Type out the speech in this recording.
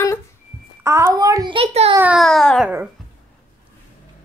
Hour later.